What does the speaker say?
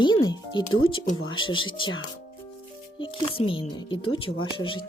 Зміни йдуть у ваше життя. Які зміни йдуть у ваше життя?